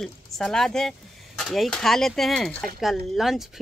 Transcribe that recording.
सलाद है, यही खा लेते हैं। आज का लंच।